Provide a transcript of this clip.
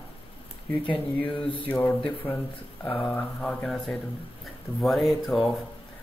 You can use your different, how can I say, the variety of